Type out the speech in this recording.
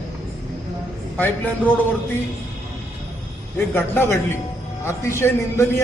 Pipeline रोडवरती एक घटना घडली, अतिशय निंदनीय.